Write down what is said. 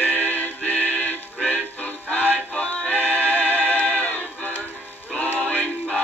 This crystal sky forever glowing.